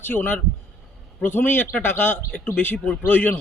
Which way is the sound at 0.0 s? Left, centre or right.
Left.